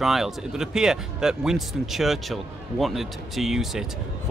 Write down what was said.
Trials. It would appear that Winston Churchill wanted to use it.